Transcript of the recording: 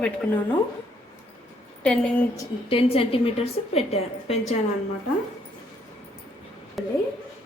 పెట్టుకున్నాను. 10 సెంటీమీటర్స్ పెంచాను అనమాట.